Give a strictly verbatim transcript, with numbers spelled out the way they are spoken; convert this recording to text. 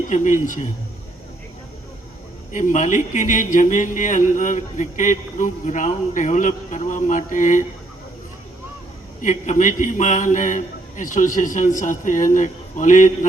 જમીન છે. એ માલિકીની જમીનની અંદર ક્રિકેટનું ગ્રાઉન્ડ ડેવલપ કરવા માટે એ કમિટીમાં અને એસોસિએશન સાથે અને કોલેજના.